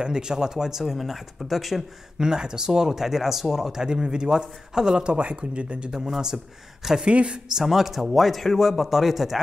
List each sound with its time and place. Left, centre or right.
0.0 s speech: centre
2.1 s speech: centre
5.9 s speech: centre
7.1 s speech: right
7.5 s speech: centre